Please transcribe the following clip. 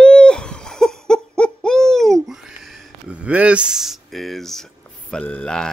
This is fly.